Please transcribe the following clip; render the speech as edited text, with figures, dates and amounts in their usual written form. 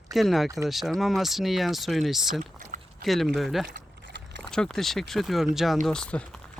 Gelin arkadaşlar, mamasını yiyen suyunu içsin. Gelin böyle. Çok teşekkür ediyorum can dostu.